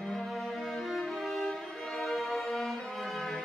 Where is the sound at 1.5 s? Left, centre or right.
Centre.